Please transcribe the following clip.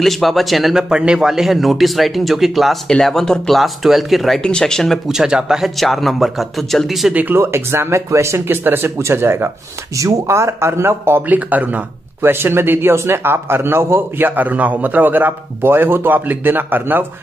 English बाबा channel में पढ़ने वाले हैं नोटिस राइटिंग, जो कि क्लास 11th और क्लास 12th के राइटिंग सेक्शन में पूछा जाता है 4 नंबर का। तो जल्दी से देख लो एग्जाम में क्वेश्चन किस तरह से पूछा जाएगा। You are Arnav oblique Aruna, question में दे दिया उसने, आप अर्नव हो या अरुणा हो, मतलब अगर आप बॉय हो तो आप लिख देना अर्नव,